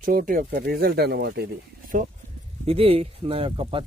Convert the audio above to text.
చోటు యొక్క రిజల్ట్ అన్నమాట ఇది. సో ఇది నా యొక్క పత్తి.